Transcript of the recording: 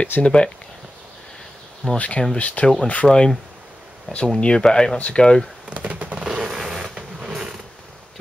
Bits in the back. Nice canvas tilt and frame. That's all new about 8 months ago.